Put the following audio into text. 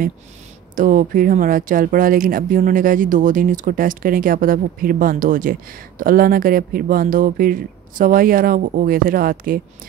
तो फिर हमारा चल पड़ा। लेकिन अभी उन्होंने कहा जी 2 दिन इसको टेस्ट करें, क्या पता वो फिर बंद हो जाए। तो अल्लाह ना करे अब फिर बंद हो। फिर 11:15 हो गए थे रात के।